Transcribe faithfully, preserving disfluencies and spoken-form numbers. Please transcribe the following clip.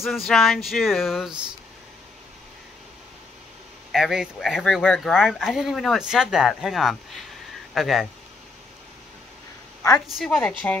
And shine shoes. Every, everywhere grime. I didn't even know it said that. Hang on. Okay. I can see why they changed.